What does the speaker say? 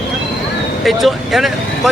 এই এখানে।